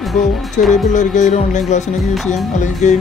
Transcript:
ഇപ്പോൾ ചെറിയ പിള്ളേർക്ക് അതിൽ ഓൺലൈൻ ക്ലാസ്സിനൊക്കെ യൂസ് ചെയ്യാം, അല്ലെങ്കിൽ ഗെയിം.